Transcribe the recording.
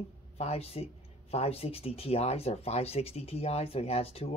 560 Ti's or 560 Ti's, so he has two.